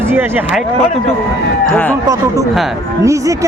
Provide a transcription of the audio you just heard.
বুঝিয়ে আসি হাইট কতটুকু, ওজন কতটুকু, নিজেকে।